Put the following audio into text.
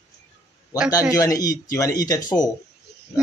What time do you want to eat? Do you want to eat at 4?